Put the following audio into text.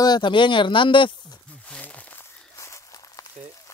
También Hernández. Sí.